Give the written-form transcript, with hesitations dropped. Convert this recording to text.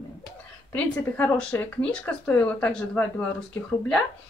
В принципе, хорошая книжка, стоила также 2 белорусских рубля.